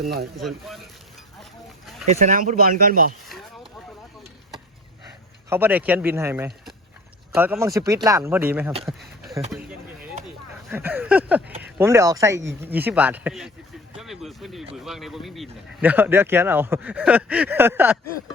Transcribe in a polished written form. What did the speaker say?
หน่อย เฮ็ดสนามฟุตบอลก่อนบ่ เขาบ่ได้เขียนบิลให้ไหม เขากำลังสิปิดร้านพอดีไหมครับ ผมได้ออกใส่อีก 20 บาท จะไปเบิกเพิ่นไปเบิกว่างในบ่มีบิลเนี่ย เดี๋ยวเขียนเอา